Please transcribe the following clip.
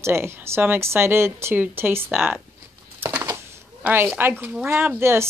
So I'm excited to taste that. All right, I grabbed this.